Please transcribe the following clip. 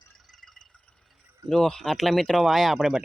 જો આટલા મિત્રો વાયા આપણે.